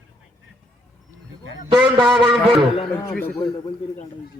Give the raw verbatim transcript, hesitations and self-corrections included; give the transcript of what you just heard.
दोन धावा.